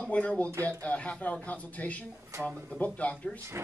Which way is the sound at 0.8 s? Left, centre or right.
Left.